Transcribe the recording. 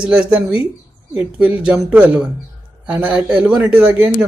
Less than V, it will jump to L1, and at L1 it is again.